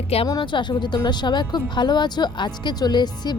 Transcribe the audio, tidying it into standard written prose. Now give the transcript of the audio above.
কেমন আছো? আশা করছি তোমরা সবাই খুব ভালো আছো। আজকে চলে এসেছি।